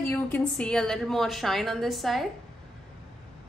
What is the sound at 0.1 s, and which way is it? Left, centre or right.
A woman's voice, centre.